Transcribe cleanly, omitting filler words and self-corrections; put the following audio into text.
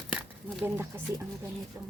Maganda kasi ang ganitong.